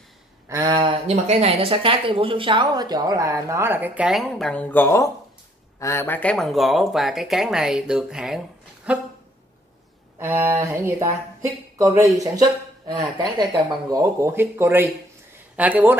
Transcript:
Nhưng mà cái này nó sẽ khác cái búa số 6 ở chỗ là nó là cái cán bằng gỗ, ba cán bằng gỗ, và cái cán này được hãng hãng gì ta, Hickory sản xuất. Cán tay cầm bằng gỗ của Hickory. Cái búa.